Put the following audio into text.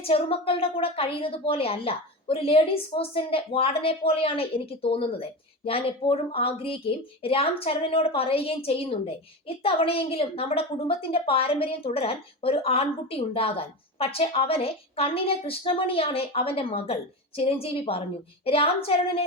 ചെറുമക്കളുടെ കൂടെ കഴിയുന്നത് പോലെയല്ല, ഒരു ലേഡീസ് ഹോസ്റ്റലിന്റെ വാർഡനെ പോലെയാണ് എനിക്ക് തോന്നുന്നത്. ഞാൻ എപ്പോഴും ആഗ്രഹിക്കുകയും രാം ചരണിനോട് പറയുകയും ചെയ്യുന്നുണ്ട്, ഇത്തവണയെങ്കിലും നമ്മുടെ കുടുംബത്തിന്റെ പാരമ്പര്യം തുടരാൻ ഒരു ആൺകുട്ടി ഉണ്ടാകാൻ. പക്ഷെ അവനെ കണ്ണിലെ കൃഷ്ണമണിയാണ് അവന്റെ മകൾ, ചിരഞ്ജീവി പറഞ്ഞു. രാം ചരണിനെ.